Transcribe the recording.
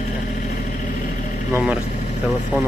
Номер телефону.